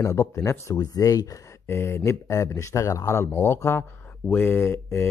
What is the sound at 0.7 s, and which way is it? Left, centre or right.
Speech, left.